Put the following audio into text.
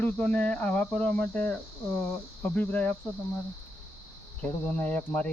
ખેડૂતોને આ વાપરવા માટે અભિપ્રાય આપશો તમારો? ખેડૂતોને એક મારી.